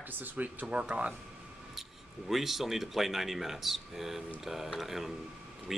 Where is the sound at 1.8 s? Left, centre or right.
Centre.